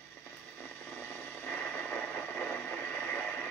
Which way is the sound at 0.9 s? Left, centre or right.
Left.